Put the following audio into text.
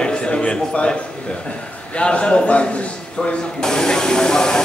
Small fighters.